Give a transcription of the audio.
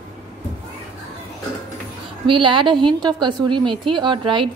We'll add a hint of kasuri methi or dried